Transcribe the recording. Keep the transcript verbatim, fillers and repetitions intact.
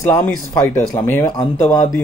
ඉස්ලාමිස්ට් ෆයිටර්ස්ලා, මෙහෙම අන්තවාදී.